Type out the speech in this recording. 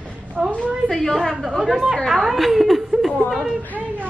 Oh my. So you'll have the Look at my overskirt on. eyes. This is not okay.